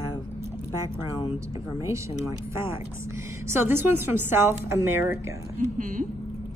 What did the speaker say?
Background information like facts. So this one's from South America. Mm-hmm.